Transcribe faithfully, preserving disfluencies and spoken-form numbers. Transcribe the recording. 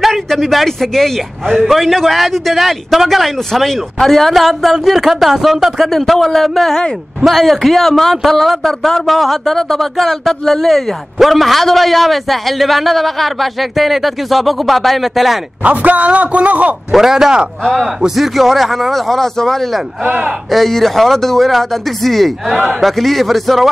Dhan dambi baadhista geeya oo innagoo aad u dadaali dabagal aynu samayno. Aryaadhaha Daljirka Dahsoon dadka dhinta walee ma ahayn ma iyo kiyaa maanta lala dardaarma oo haddana dabagalal dad la leeyahay. War maxaad ula yaabaysaa? Xildhibaanadaba qaar baa sheegtay inay dadkii Sooba ku baaba'ay matalaane. Afka Allah ku noqo. Wareedhaha, wasiirkii hore xanaanada xoolaha Somaliland ee yidhi xoolo dadweynaha haddaan digsiiyey baa keliyihii fadhiisanoo.